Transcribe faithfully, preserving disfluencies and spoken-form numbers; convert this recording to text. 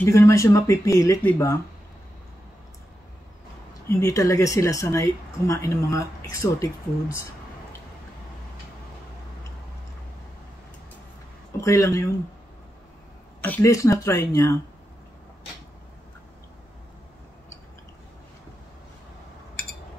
Hindi ko naman siya mapipilit, di ba? Hindi talaga sila sanay kumain ng mga exotic foods. Okay lang yun. At least na-try niya.